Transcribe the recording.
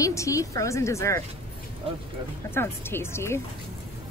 Tea frozen dessert. That's good. That sounds tasty.